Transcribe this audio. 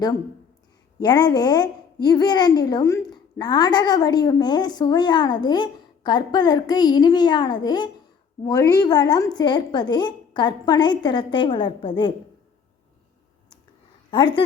எனவே இவ்விரண்டிலும் நாடக வடிவமே சுவையானது, கற்பதற்கு இனிமையானது, மொழி வளம் சேர்ப்பது, கற்பனை திறத்தை வளர்ப்பது. அடுத்தது.